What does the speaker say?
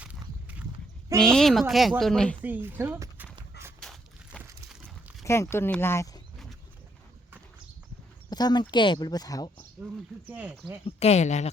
นี่หมากแข้งต้นนี้ แข้งต้นนี้หลาย บ่เฒ่า มันแก่บ่ บ่เฒ่า เออ มันคือแก่แท้ มันแก่แล้วล่ะ